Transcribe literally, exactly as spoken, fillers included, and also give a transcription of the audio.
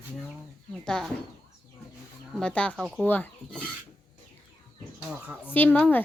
บ่ตา บ่ตาเขาครัว ซิมบ้างเลย